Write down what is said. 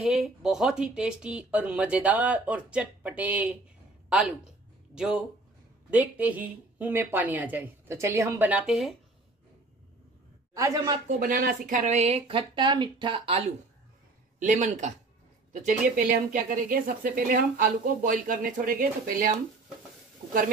है बहुत ही टेस्टी और मज़ेदार और चटपटे आलू, जो देखते ही मुंह में पानी आ जाए। तो चलिए हम बनाते हैं। आज हम आपको बनाना सिखा रहे हैं खट्टा मीठा आलू लेमन का। तो चलिए पहले हम क्या करेंगे, सबसे पहले हम आलू को बॉईल करने छोड़ेंगे। तो पहले हम कुकर में।